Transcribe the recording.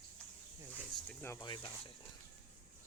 Ayan guys, tignan ko, pakita ko sa inyo.